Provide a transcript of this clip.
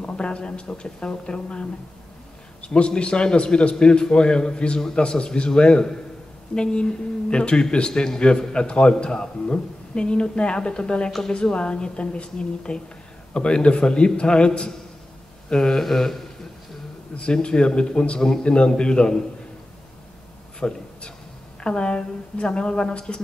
Obrazem, s tou představou, kterou máme. Es muss nicht sein, dass wir das Bild vorher, dass das visuell der Typ ist, den wir erträumt haben. Ne? Není nutné, aby to byl jako vizuálně ten vysněný typ. Aber in der Verliebtheit sind wir mit unseren inneren Bildern verliebt. Ale v zamilovanosti jsme